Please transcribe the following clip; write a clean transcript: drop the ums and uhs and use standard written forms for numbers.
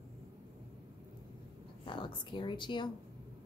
That looks scary to you?